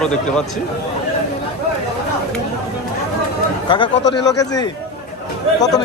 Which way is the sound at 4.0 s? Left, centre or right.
Left.